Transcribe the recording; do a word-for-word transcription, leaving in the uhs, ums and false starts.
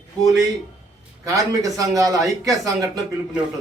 కూలీ కార్మిక సంఘాల ఐక్య సంఘటన పిలుపునివ్వటం.